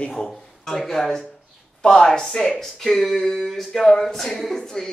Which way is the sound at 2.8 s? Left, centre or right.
Centre.